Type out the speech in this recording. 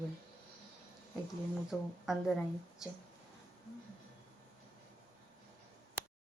એટલે હું તો અંદર આવી જ.